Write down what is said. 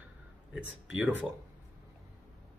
It's beautiful.